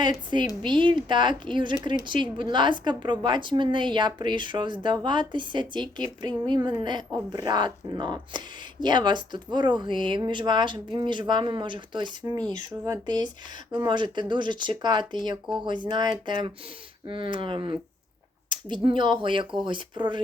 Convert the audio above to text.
Цей біль, так, і вже кричить: "Будь ласка, пробач мене, я прийшов здаватися, тільки прийми мене обратно". Є у вас тут вороги, між вами може хтось вмішуватись, ви можете дуже чекати якогось, знаєте, від нього якогось прориву.